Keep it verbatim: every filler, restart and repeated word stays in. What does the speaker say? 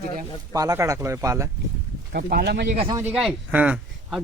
पाला का टाकलाय पाला? का पाला म्हणजे कसं म्हणजे काय? हा. हा.